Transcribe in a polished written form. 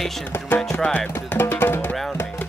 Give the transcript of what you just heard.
Through my tribe, through the people around me.